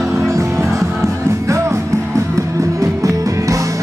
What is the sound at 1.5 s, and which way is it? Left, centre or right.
Music, right.